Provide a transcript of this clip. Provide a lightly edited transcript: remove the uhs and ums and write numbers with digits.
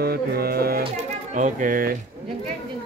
Dua. Oke.